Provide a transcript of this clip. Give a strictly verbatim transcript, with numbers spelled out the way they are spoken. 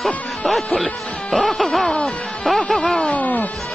¡Ay, cole!